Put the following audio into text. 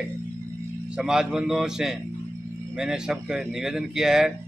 समाज बंधुओं से मैंने सबके निवेदन किया है।